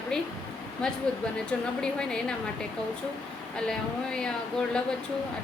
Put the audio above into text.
આપણી મજબૂત બને. જો નબળી હોય ને એના માટે કહું છું. એટલે હું અહીંયા ગોળ લઉં જ છું.